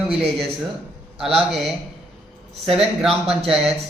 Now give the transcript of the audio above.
Villages, అలాగే 7 గ్రామ పంచాయత్స్.